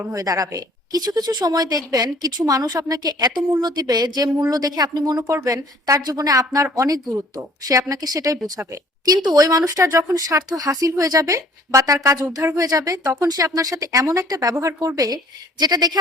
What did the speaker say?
হয়ে দাঁড়াবে। কিছু কিছু সময় দেখবেন কিছু মানুষ আপনাকে এত মূল্য দিবে যে মূল্য দেখে আপনি মনে করবেন তার জীবনে আপনার অনেক গুরুত্ব, সে আপনাকে সেটাই বোঝাবে। কিন্তু ওই মানুষটার যখন স্বার্থ হাসিল হয়ে যাবে বা তার কাজ উদ্ধার হয়ে যাবে, তখন সে আপনার সাথে এমন একটা ব্যবহার করবে যেটা দেখে।